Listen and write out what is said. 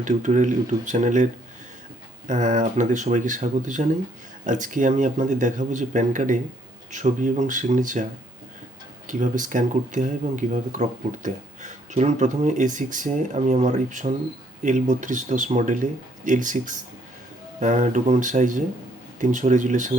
Tutorial YouTube চ্যানেলের আপনাদের সবাইকে স্বাগত জানাই। আজকে আমি আপনাদের দেখাবো যে প্যান কার্ডে ছবি এবং সিগনেচার কীভাবে স্ক্যান করতে হয় এবং কীভাবে ক্রপ করতে হয়। চলুন, প্রথমে A6-এ আমি আমার ইপসন L3210 মডেলে L6 document সাইজে 300 রেজুলেশনে।